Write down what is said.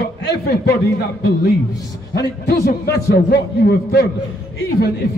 For everybody that believes. And it doesn't matter what you have done, even if